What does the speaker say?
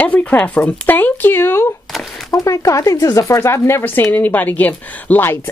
Every craft room. Thank you. Oh my God, I think this is the first. I've never seen anybody give lights.